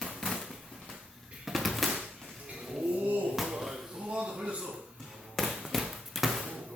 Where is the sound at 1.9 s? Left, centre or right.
Right.